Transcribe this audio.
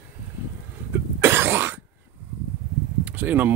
Siinä on.